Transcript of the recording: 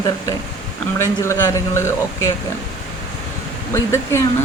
തരട്ടെ, നമ്മുടെയും ചില കാര്യങ്ങൾ ഓക്കെ ആക്കാൻ. അപ്പോൾ ഇതൊക്കെയാണ്.